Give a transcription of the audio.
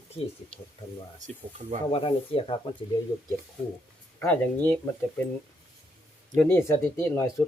ที่ 16 ธันวา 16 ธันวา เพราะว่าท่านในเคลียร์ครับ มันสิเหลืออยู่เจ็ดคู่ ถ้าอย่างนี้มันจะเป็น อยู่นี่สถิติน้อยสุด